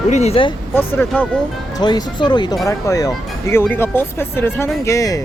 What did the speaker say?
우린 이제 버스를 타고 저희 숙소로 이동을 할 거예요. 이게 우리가 버스 패스를 사는 게